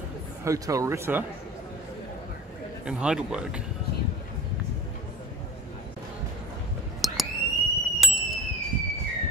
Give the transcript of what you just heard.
Hotel Ritter in Heidelberg.